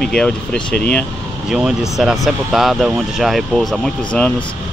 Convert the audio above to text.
Miguel de Frecheirinha, de onde será sepultada, onde já repousa há muitos anos.